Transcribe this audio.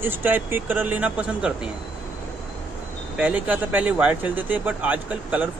इस टाइप के कलर लेना पसंद करते हैं। पहले क्या था, पहले वाइट चलते थे, बट आजकल कलरफुल।